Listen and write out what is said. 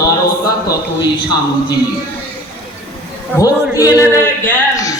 উদারতা ততই শান্তি। ভক্তি এনে দেয় জ্ঞান।